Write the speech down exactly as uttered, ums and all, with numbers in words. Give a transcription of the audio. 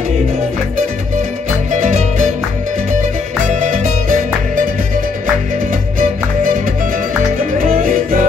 (no speech)